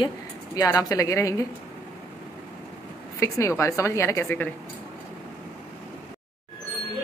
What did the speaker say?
है, ये आराम से लगे रहेंगे। फिक्स नहीं हो पा रहे, समझ नहीं आ रहा कैसे करें।